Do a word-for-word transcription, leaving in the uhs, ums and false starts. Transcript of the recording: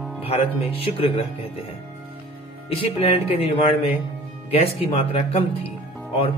भारत में शुक्र ग्रह कहते हैं। इसी प्लेनेट के निर्माण में गैस की मात्रा कम थी और।